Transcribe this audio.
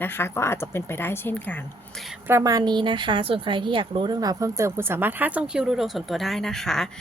นะคะ ก็อาจจะเป็นไปได้เช่นกัน ประมาณนี้นะคะ ส่วนใครที่อยากรู้เรื่องราวเพิ่มเติมคุณสามารถทักจองคิวดูดวงส่วนตัวได้นะคะ